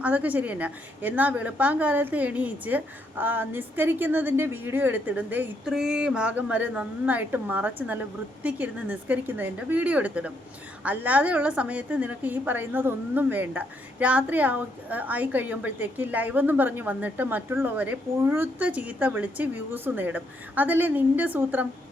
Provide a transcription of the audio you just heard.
അതൊക്കെ ശരി തന്നെ. എന്നാൽ വെളുപ്പാങ്കാലത്ത് എണീച്ച് നിസ്കരിക്കുന്നതിന്റെ വീഡിയോ എടുത്തിടും. ദേ ഇത്രയും ഭാഗം വരെ നന്നായിട്ട് മറച്ച് നല്ല വൃത്തിക്കിരുന്ന് നിസ്കരിക്കുന്നതിന്റെ വീഡിയോ എടുത്തിടും. അല്ലാതെയുള്ള സമയത്ത് നിനക്ക് ഈ പറയുന്നതൊന്നും വേണ്ട. രാത്രി ആയി കഴിയുമ്പോഴത്തേക്ക് ലൈവെന്നും പറഞ്ഞ് വന്നിട്ട് മറ്റുള്ളവരെ പുഴുത്ത ചീത്ത വിളിച്ച് വ്യൂസ് നേടും. അതല്ലേ നിന്റെ സൂത്രം?